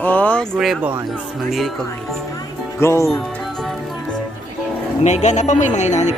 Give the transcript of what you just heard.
Og ribbons. Mamili ko gold. Mega na pa mo yung mga inani.